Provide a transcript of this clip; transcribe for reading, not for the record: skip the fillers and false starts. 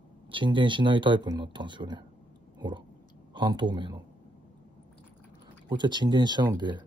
沈殿しないタイプになったんですよね。ほら、半透明の。こっちは沈殿しちゃうんで、